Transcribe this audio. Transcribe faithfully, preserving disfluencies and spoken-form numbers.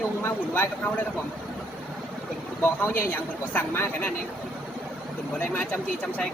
ยุ่งมาวุ่นวายกับเฮาเลยครับผม เพิ่นบอกเฮาแย่หยังเพิ่นก็สั่งมาแค่นั้นเอง เพิ่นบ่ได้มาจำจี้จำชัย